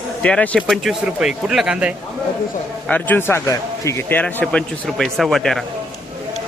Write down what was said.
1325 रुपये. कुठला कांदा आहे? अर्जुन सागर. ठीक आहे, 1325 रुपये, 13.25.